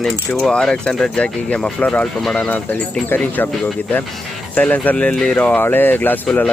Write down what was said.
ನಿಮ್ಮ Shivu RX 100 ಜಾಕಿಗೆ muffler alter ಮಾಡೋಣ ಅಂತೇಳಿ ಟಿಂಕರಿಂಗ್ ಶಾಪಿಗೆ ಹೋಗಿದ್ದೆ. ಸೈಲೆನ್ಸರ್ಲಿರೋ ಹಳೆ ಗ್ಲಾಸ್ ಫುಲ್ಲೆಲ್ಲ.